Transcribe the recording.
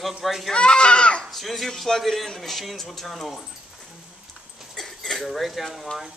Hook right here in the fitting. As soon as you plug it in, the machines will turn on. You go right down the line.